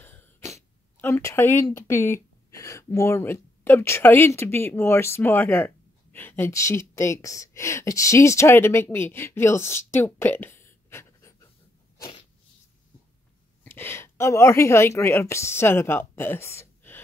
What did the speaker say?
I'm trying to be more smarter than she thinks. And she's trying to make me feel stupid. I'm already angry and upset about this.